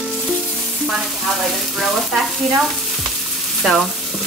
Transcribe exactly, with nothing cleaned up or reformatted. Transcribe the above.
I want it to have like a grill effect, you know? So.